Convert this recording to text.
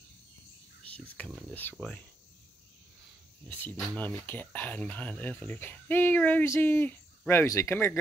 She's coming this way. You see the mommy cat hiding behind the elephant. Hey, Rosie. Rosie, come here, girl.